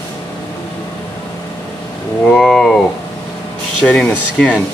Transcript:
Whoa, shedding the skin.